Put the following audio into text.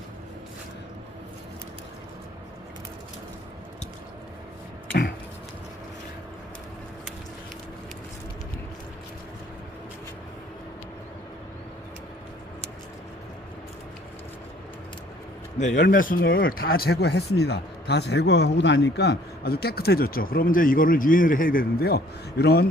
네, 열매순을 다 제거했습니다. 다 제거하고 나니까 아주 깨끗해졌죠. 그러면 이제 이거를 유인을 해야 되는데요. 이런